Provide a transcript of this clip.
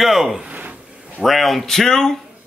Go. Round two.